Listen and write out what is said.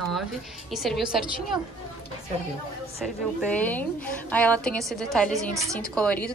E serviu certinho? Serviu. Serviu bem. Aí ela tem esse detalhezinho de cinto colorido.